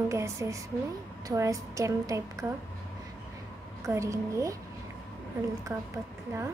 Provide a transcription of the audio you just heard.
ऐसे इसमें थोड़ा स्टेम टाइप का करेंगे, हल्का पतला।